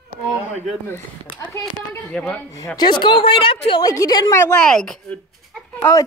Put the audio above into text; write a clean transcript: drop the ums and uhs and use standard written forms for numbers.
Oh my goodness. Okay, someone get a pen. Just go right up to it like you did my leg. Oh, it's